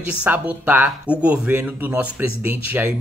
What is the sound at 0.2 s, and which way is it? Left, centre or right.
Speech, right.